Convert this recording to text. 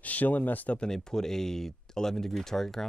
Shilen messed up and they put a 11-degree target ground.